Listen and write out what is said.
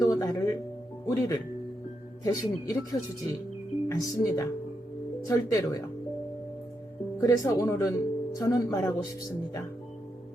또 나를, 우리를 대신 일으켜주지 않습니다. 절대로요. 그래서 오늘은 저는 말하고 싶습니다.